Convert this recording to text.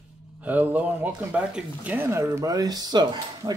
Hello and welcome back again, everybody. So, like